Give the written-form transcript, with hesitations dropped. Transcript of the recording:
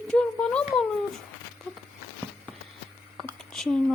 Gör bana mı oluyor? Bak. Cappuccino.